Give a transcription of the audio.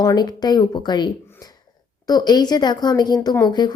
অনেকটাই উপকারী। তো এই যে দেখো, আমি কিন্তু মুখে।